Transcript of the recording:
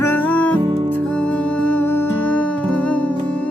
รักเธอ